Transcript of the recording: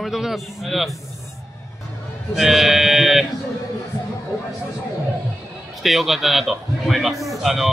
おめでとうございます。ありがとうございます。来てよかったなと思います。